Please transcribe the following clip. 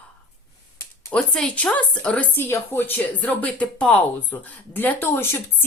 Оцей час Росія хоче зробити паузу для того, щоб ці